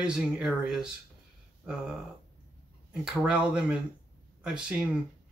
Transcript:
Grazing areas and corral them in. I've seen